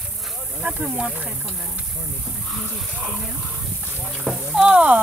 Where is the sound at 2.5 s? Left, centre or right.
Centre.